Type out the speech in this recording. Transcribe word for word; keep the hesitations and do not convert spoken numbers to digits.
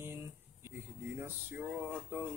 Ihdinas siratal.